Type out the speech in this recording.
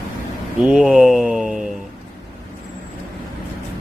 우와.